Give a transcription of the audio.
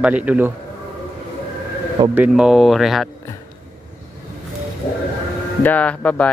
Balik dulu. Obin mau rehat. Dah, bye-bye.